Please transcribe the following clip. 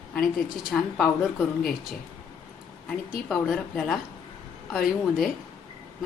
आणि त्याची छान पावडर करून घ्यायची आहे आणि ती पावडर आपल्याला अळीवमध्ये.